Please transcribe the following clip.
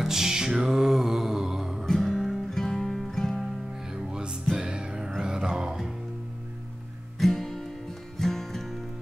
Sure it was there at all.